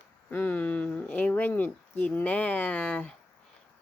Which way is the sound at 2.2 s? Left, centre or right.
Left.